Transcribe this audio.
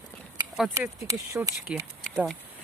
Оце тільки щелчки. Так.